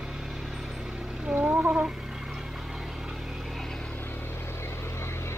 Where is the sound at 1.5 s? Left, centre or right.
Right.